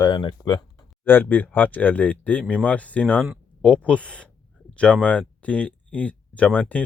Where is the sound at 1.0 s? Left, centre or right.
Left.